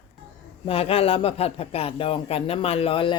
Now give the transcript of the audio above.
มาค่ะเรามาผัดผักกาดดองกันน้ำมันร้อนแล้ว